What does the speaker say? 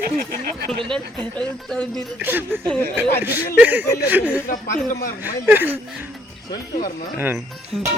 திடீர்னு சொல்ல பதட்டமா இருக்குமா இல்ல? சொல்லிட்டு வரணும்.